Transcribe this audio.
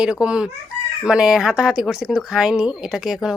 এরকম মানে হাতাহাতি করছে কিন্তু খায়নি। এটাকে এখন।